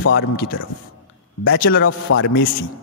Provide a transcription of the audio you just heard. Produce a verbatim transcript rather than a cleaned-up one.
Farm की तरफ, bachelor of pharmacy.